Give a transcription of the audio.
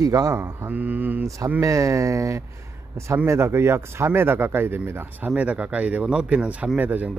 길이가 한 3m, 거의 약 4m 가까이 됩니다. 4m 가까이 되고 높이는 3m 정도.